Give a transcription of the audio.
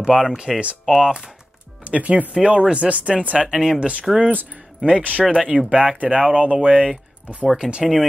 Bottom case off. If you feel resistance at any of the screws, make sure that you backed it out all the way before continuing.